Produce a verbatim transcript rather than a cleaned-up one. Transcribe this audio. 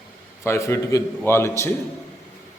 Five ఫీట్కి wall ఇచ్చి.